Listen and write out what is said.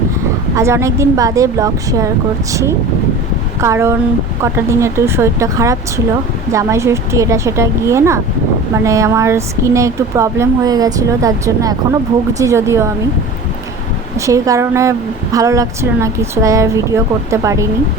আজ অনেক দিন বাদে ব্লগ শেয়ার করছি, কারণ কটা দিন একটু শরীরটা খারাপ ছিল। জামাই ষষ্ঠী এটা সেটা গিয়ে না মানে আমার স্কিনে একটু প্রবলেম হয়ে গেছিলো, তার জন্য এখনও ভুগছি যদিও আমি, সেই কারণে ভালো লাগছিল না কিছু, তাই আর ভিডিও করতে পারিনি।